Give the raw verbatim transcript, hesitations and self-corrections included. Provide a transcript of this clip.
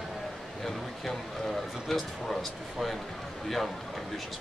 And we can, uh, the best for us to find young, ambitious.